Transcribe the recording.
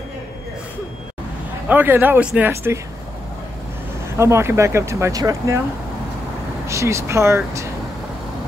Okay, that was nasty. I'm walking back up to my truck now. She's parked.